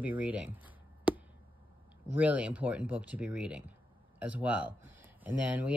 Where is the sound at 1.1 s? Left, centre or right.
Centre.